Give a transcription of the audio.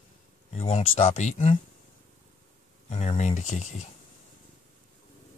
You won't stop eating, and you're mean to Kiki.